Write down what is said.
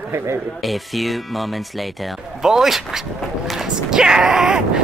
Maybe. A few moments later. Bowling.